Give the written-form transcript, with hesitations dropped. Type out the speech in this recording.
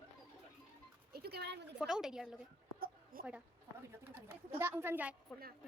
একটু ক্যামেরার মধ্যে। ফটো উঠাই দিয়ার লগে। কয়টা? উঠান যায়। না।